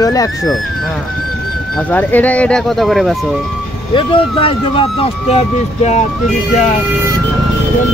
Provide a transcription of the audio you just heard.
হলে 100। হ্যাঁ। আচ্ছা, আর এটা কত করে বেচো? এটা যাই দেবা 10টা 20টা 30টা।